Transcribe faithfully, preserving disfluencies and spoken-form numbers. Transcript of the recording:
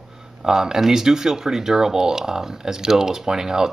Um, and these do feel pretty durable, um, as Bill was pointing out.